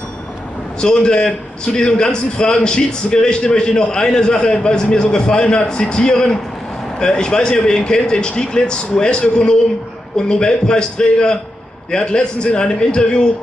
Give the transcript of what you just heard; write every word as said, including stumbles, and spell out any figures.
So, und äh, zu diesen ganzen Fragen Schiedsgerichte möchte ich noch eine Sache, weil sie mir so gefallen hat, zitieren. Äh, ich weiß nicht, ob ihr ihn kennt, den Stiglitz, U S-Ökonom und Nobelpreisträger. Der hat letztens in einem Interview